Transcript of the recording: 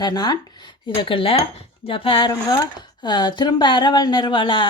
நான் இதுக்குள்ள இந்த பாருங்க, திரும்ப அரவல் நிறுவலை.